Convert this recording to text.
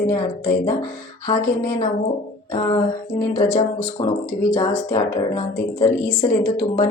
ಆಡ್ತಾಯಿದ್ದ. ಹಾಗೆಯೇ ನಾವು ಇನ್ನೇನು ರಜಾ ಮುಗಿಸ್ಕೊಂಡು ಹೋಗ್ತೀವಿ, ಜಾಸ್ತಿ ಆಟ ಆಡೋಣ ಅಂತ ಈ ಸಲ ಅಂತೂ ತುಂಬಾ.